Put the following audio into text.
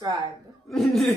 Subscribe.